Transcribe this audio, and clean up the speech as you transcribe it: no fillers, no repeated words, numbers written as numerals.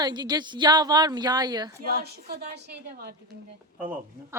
Geç yağ var mı yağı? Ya şu kadar şey de var dibinde. Alalım ya.